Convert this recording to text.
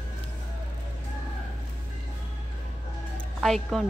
Icon.